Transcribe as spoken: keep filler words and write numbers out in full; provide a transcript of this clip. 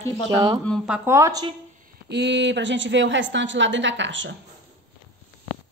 Aqui, botar num, num pacote e pra gente ver o restante lá dentro da caixa.